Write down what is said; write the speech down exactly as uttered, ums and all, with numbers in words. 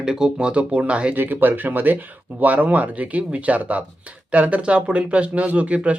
खूप महत्त्वपूर्ण आहे, जे की परीक्षेमध्ये वारंवार जे की विचारतात. त्यानंतरचा पुढील प्रश्न, जो की प्रश्न.